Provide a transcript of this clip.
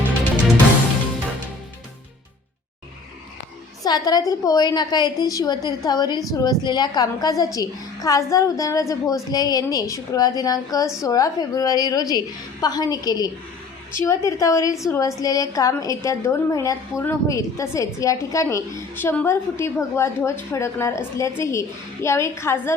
साताऱ्यातील पोवई नाका येथील शिवतीर्थावरील सुरू असलेल्या कामकाजाची खासदार उदयनराजे भोसले यांनी शुक्रवार दिनांक 16 फेब्रुवारी रोजी पाहणी केली. शिवतीर्थावरील सुरू असलेले काम येत्या 2 महिन्यात पूर्ण होईल, तसेच या ठिकाणी 100 फुटी भगवा ध्वज फडकणार असल्याचेही यावेळी खासदार.